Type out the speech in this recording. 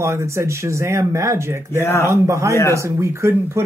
That said Shazam Magic that hung behind us, and we couldn't put